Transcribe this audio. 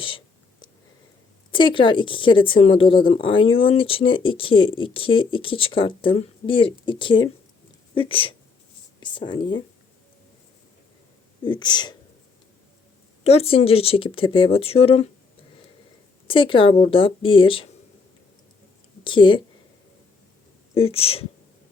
Tekrar iki kere tığıma doladım. Aynı yuvanın içine 2 2 2 çıkarttım. 1 2 3, bir saniye. 3 4 zinciri çekip tepeye batıyorum. Tekrar burada 1 2 3.